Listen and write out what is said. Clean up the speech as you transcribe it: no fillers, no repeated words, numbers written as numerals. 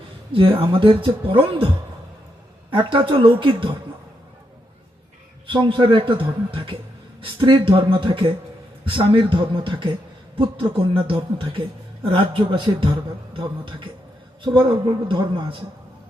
যে আমাদের যে পরম ধর্ম, একটা হচ্ছে লৌকিক ধর্ম, সংসারে একটা ধর্ম থাকে, স্ত্রীর ধর্ম থাকে, স্বামীর ধর্ম থাকে, পুত্র কন্যার ধর্ম থাকে, রাজ্যবাসীর ধর্ম থাকে, সবার অল্প অল্প ধর্ম আছে।